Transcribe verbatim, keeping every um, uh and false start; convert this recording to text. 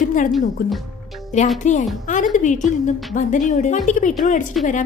നടന്നു നോക്കുന്നു. രാത്രിയായി. ആനന്ദ് വീട്ടിൽ നിന്നും വന്ദനയോട് വണ്ടിക്ക് പെട്രോൾ അടിച്ചിട്ട് വരാം.